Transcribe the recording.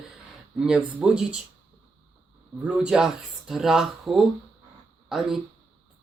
Nie wzbudzić w ludziach strachu, ani.